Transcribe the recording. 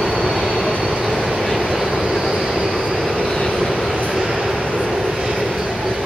(no speech)